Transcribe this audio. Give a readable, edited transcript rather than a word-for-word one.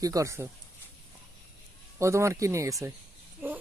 কি করছো? ও তোমার কি নিয়ে গেছে?